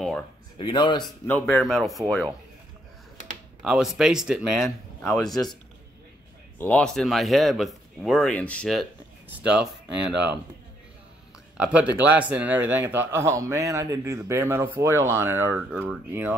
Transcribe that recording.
More. If you notice, no Baremetal foil. I was spaced it, man. I was just lost in my head with worry and shit stuff. And I put the glass in and everything. I thought, oh man, I didn't do the bare metal foil on it, or you know,